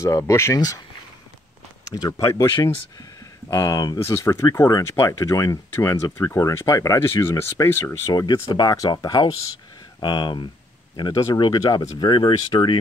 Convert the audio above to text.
Bushings. These are pipe bushings. This is for 3/4 inch pipe to join two ends of 3/4 inch pipe, but I just use them as spacers, so it gets the box off the house, and it does a real good job. It's very, very sturdy.